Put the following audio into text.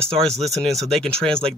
Starts listening so they can translate.